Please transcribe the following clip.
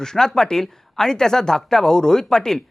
कृष्णात पाटील आणि त्याचा धाकटा भाऊ रोहित पाटील.